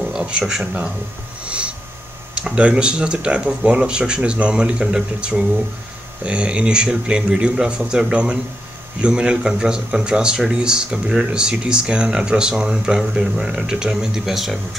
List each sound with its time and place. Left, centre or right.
0.1 s speech: centre
1.4 s snort: centre
2.3 s a man's voice: centre